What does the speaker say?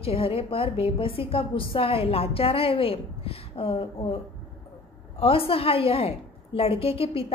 चेहरे पर बेबसी का गुस्सा है, लाचार है वे, असहाय है। लड़के के पिता।